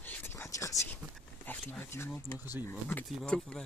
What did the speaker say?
Heeft iemand je gezien? Heeft iemand me gezien? We moeten hier wel even weg.